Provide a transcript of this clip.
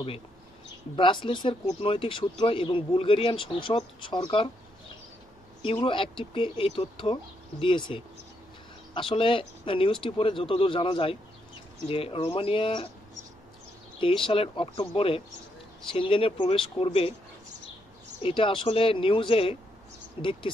হবে। ব্রাসেলসের কূটনৈতিক সূত্র এবং বুলগেরিয়ান সংসদ সরকার ইউরোঅ্যাক্টিভকে এই তথ্য দিয়েছে। আসলে নিউজটি পড়ে যতদূর জানা যায় যে রোমানিয়া 23 সালের অক্টোবরে সেনজেনে প্রবেশ করবে, এটা আসলে নিউজে দেখতেছি।